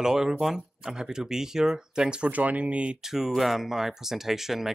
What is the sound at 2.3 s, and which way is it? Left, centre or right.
Speech, right.